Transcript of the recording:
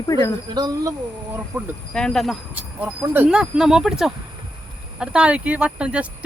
ഇവിടെ നല്ല ഉറപ്പുണ്ട്. വേണ്ടെന്നാ. ഉറപ്പുണ്ട്. എന്നാ മോ പിടിച്ചോ. അടുത്ത താഴേക്ക് വട്ടം ജസ്റ്റ്.